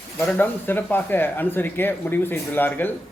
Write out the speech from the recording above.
வருடம் சிறப்பாக அனுசரிக்க முடிவு செய்துள்ளார்கள்.